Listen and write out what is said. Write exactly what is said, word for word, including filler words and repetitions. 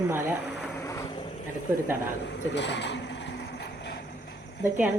മല, നടുക്കൊരു തടാകം, ചെറിയ തടാകം. ഇതൊക്കെയാണ്.